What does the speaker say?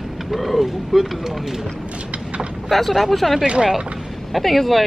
Bro, who put this on here? That's what I was trying to figure out. I think it's like.